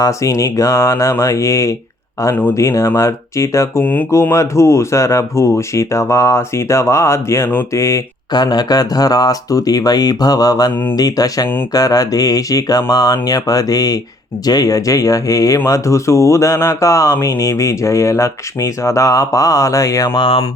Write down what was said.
గానమయే అనుదినమర్చిత కుంకుమధూసరభూషితవాసితవాద్యనుతే కనకధరాస్తుతి వైభవ వందిత శంకర దేశిక మాన్యపదే జయ జయ హే మధుసూదన కామిని విజయలక్ష్మి సదా పాలయ మాం.